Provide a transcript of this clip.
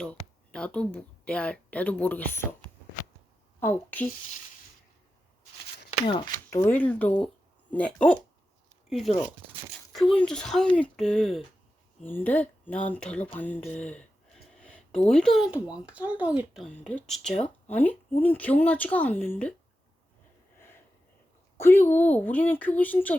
나도 모르겠어. 아, 오케이. 야, 너희들도 내, 어? 얘들아, 큐브 신짜 사연 있대. 뭔데? 난 들어봤는데. 너희들한테 왕따 당했다는데? 진짜야? 아니, 우린 기억나지가 않는데? 그리고 우리는 큐브 신짜.